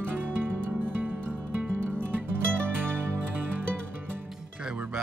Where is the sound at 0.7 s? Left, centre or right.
Right.